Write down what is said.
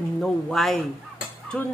No way.